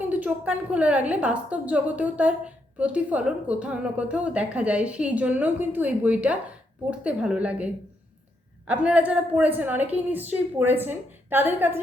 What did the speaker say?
কিন্তু চোখ কান খোলা রাখলে বাস্তব জগতেও তার প্রতিফলন কোথাও না কোথাও দেখা যায়। সেই জন্যও কিন্তু এই বইটা পড়তে ভালো লাগে। আপনারা যারা পড়েছেন, অনেকেই নিশ্চয়ই পড়েছেন, তাদের কাছে।